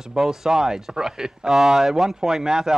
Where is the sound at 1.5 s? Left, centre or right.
Centre.